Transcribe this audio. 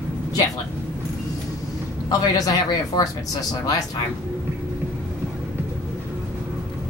Javelin. Hopefully he doesn't have reinforcements just like last time.